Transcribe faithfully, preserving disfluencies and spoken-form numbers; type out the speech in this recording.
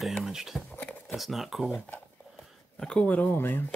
Damaged. That's not cool. Not cool at all, man.